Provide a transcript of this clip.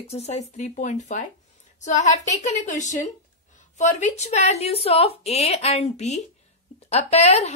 Exercise 3.5. So I have taken a question for which values of A and B a pair.